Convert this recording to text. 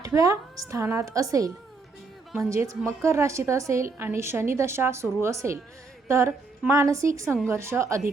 आठव्या स्थानात असेल, म्हणजेच मकर राशीत असेल आणि शनिदशा सुरू असेल तर मानसिक संघर्ष अधिक.